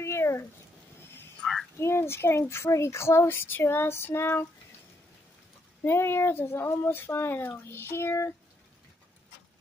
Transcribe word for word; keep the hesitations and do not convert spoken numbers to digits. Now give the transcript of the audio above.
Year's. Year's getting pretty close to us now. New Year's is almost finally here.